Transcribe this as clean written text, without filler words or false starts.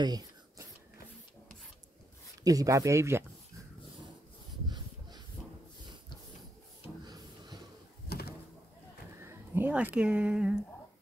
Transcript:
Easy bad behaviour. Yeah, like.